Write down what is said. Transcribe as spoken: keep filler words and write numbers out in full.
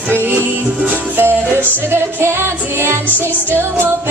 Free. Fed her sugar candy and she still won't.